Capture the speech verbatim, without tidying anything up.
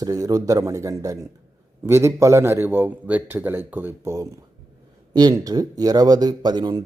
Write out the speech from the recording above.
ஸ்ரீ ருத்ரமணிகண்டன். விதிப்பலன் அறிவோம், வெற்றிகளை குவிப்போம். இன்று இருபது பதினொன்று.